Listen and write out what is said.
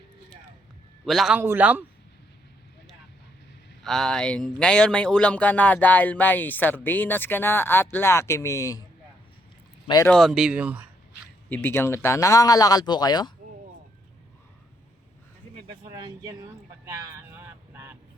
Wala kang ulam? Ay, ngayon may ulam ka na dahil may sardinas ka na at Lucky Me. Mayroon, bibigyan kita. Nangangalakal po kayo? Oo. Kasi may basurahan dyan, no? Pagka, ano, na,